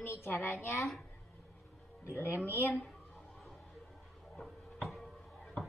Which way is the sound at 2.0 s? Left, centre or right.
Left.